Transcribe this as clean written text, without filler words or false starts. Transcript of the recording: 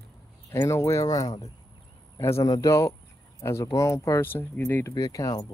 Ain't no way around it. As an adult, as a grown person, you need to be accountable.